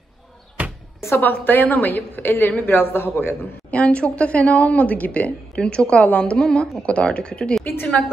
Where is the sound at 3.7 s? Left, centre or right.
Left.